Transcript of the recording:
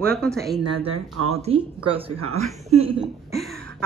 Welcome to another Aldi grocery haul.